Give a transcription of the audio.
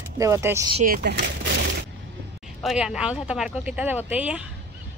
De botellita. Oigan, vamos a tomar coquita de botella.